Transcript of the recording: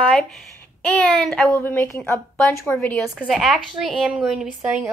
And I will be making a bunch more videos because I actually am going to be selling.